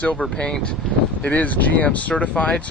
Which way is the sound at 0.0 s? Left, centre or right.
Left.